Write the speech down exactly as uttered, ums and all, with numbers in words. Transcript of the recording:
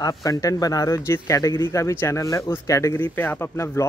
आप कंटेंट बना रहे हो, जिस कैटेगरी का भी चैनल है उस कैटेगरी पे आप अपना व्लॉग।